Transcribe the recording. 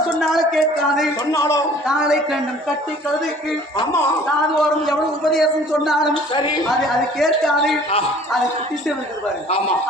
சொன்னாலும் கேட்காது. சொன்னாலும் காலை கண்டும் கட்டி கழுதைக்கு ஆமா. காதோறும் எவ்வளவு உபதேசம் சொன்னாலும் சரி. அது கேட்காது. அது குட்டி இருக்குது பாரு. ஆமா.